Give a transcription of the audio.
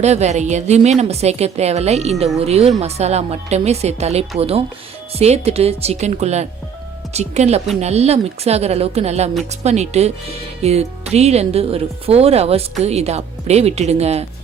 வேறு எதுவுமே நம்ம சேர்க்க தேவையில்லை. இந்த ஒரே ஒரு மசாலா மட்டுமே சேர்த்தாலே போதும். சேர்த்துட்டு சிக்கனில் போய் நல்லா மிக்ஸ் ஆகிற அளவுக்கு நல்லா மிக்ஸ் பண்ணிவிட்டு இது 3லேருந்து ஒரு 4 ஹவர்ஸ்க்கு இதை அப்படியே விட்டுடுங்க.